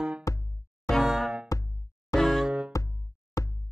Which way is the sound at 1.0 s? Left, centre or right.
Centre.